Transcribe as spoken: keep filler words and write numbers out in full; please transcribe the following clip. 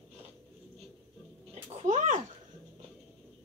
Quoi?